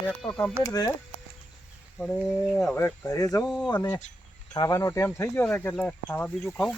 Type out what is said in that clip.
એક તો કમ્પ્લીટ છે, પણ એ હવે ઘરે જવું અને ખાવાનો ટાઈમ થઈ ગયો છે કે એટલે ખાવા બીજું ખાવું.